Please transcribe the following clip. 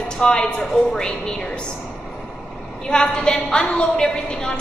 The tides are over 8 meters. You have to then unload everything on